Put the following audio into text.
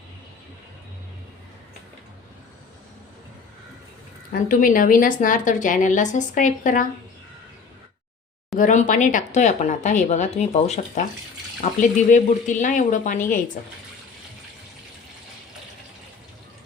आणि तुम्ही नवीन असणार तर चॅनलला सबस्क्राईब करा. गरम पाणी टाकतोय आपण आता. हे बघा, तुम्ही पाहू शकता, आपले दिवे बुडतील ना एवढं पाणी घ्यायचं.